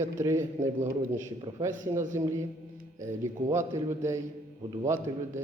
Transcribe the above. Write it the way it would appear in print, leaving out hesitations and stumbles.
Три найблагородніші професії на землі: лікувати людей, годувати людей.